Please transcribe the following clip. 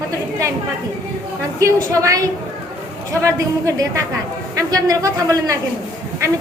কতটুকু টাইম ফাঁকি, কারণ কেউ সবাই সবার দিকে মুখের দিকে তাকায়। আমি কি আপনারা কথা বলেন না কেন? আমি।